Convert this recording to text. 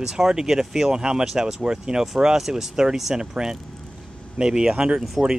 It was hard to get a feel on how much that was worth. You know, for us, it was 30 cents a print, maybe $140.